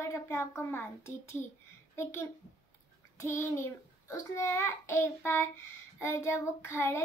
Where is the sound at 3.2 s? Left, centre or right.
Left.